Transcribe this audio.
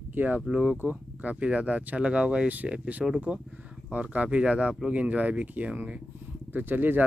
कि आप लोगों को काफ़ी ज़्यादा अच्छा लगा होगा इस एपिसोड को और काफ़ी ज़्यादा आप लोग एंजॉय भी किए होंगे। तो चलिए।